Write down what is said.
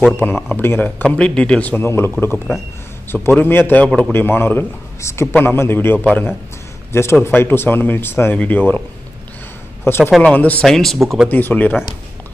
Score பண்ணலாம் அப்படிங்கிற complete details வந்து உங்களுக்கு கொடுக்க போகிறேன். ஸோ பொறுமையாக தேவைப்படக்கூடிய மாணவர்கள் ஸ்கிப் பண்ணாமல் இந்த வீடியோ பாருங்கள். ஜஸ்ட் ஒரு 5 to 7 minutes தான் இந்த வீடியோ வரும். First of all நான் வந்து சயின்ஸ் புக்கை பற்றி சொல்லிடுறேன்.